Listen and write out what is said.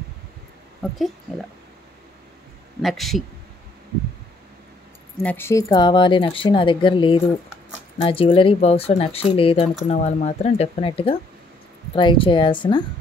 Okay, ఇలా నక్షి కావాలి, నక్షి నా దగ్గర లేదు, నా జ్యువెలరీ బాక్స్లో నక్షి లేదు అనుకున్న వాళ్ళు మాత్రం డెఫినెట్గా ట్రై చేయాల్సిన.